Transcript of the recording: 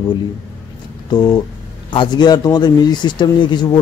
বলি। তো আজকে আর তোমাদের মিউজিক সিস্টেম নিয়ে কিছু।